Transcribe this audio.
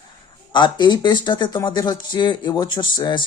আর এই পেজটাতে তোমাদের হচ্ছে এবছর।